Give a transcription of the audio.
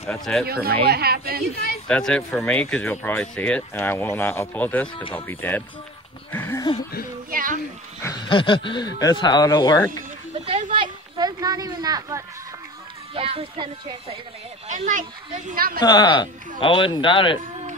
That's it for me. What happened. That's it for me, because you'll probably see it, and I will not upload this because I'll be dead. Yeah. That's how it'll work. But there's not even that much percent of chance that you're gonna get hit by. And like, there's not much. I wouldn't doubt it.